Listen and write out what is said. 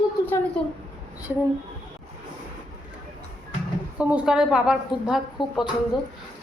তুল জানি তোর সেদিন তো মুস্কানের বাবার খুদ ভাত খুব পছন্দ।